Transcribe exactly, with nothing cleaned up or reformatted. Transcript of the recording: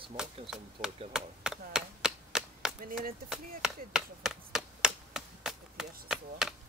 Smaken som torkad har. Nej. Men är det inte fler kryddor som faktiskt beter sig så?